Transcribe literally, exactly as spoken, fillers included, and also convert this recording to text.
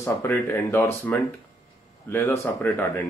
Separate endorsement లేదా separate అడెండమ్.